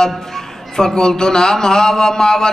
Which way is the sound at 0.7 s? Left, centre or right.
Left.